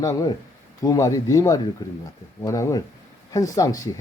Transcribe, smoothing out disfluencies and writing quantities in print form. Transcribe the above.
원앙을 두 마리, 네 마리를 그린 것 같아요. 원앙을 한 쌍씩.